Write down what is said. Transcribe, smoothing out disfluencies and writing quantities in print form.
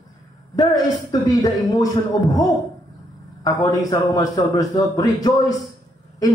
There is to be the emotion of hope. According sa Romans 12 verse 12, rejoice in